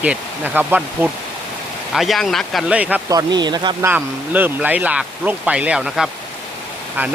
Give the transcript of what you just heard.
7นะครับวันพุธ ย่างหนักกันเลยครับตอนนี้นะครับน้ำเริ่มไหลหลากลงไปแล้วนะครับ